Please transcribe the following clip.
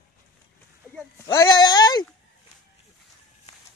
Ay, ay, ay!